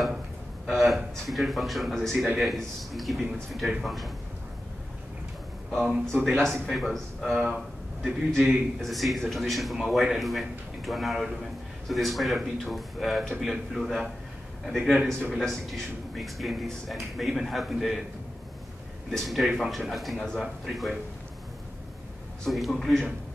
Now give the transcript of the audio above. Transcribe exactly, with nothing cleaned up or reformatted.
Uh, sphincteric function, as I said earlier, is in keeping with sphincteric function. Um, so the elastic fibers, uh, the B U J, as I said, is a transition from a wider lumen into a narrow lumen. So there's quite a bit of uh, turbulent flow there. And the greater density of elastic tissue may explain this and may even help in the, in the sphincteric function acting as a recoil. So in conclusion,